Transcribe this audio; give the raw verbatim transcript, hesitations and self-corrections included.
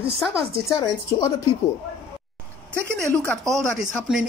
Serve as deterrent to other people. Taking a look at all that is happening.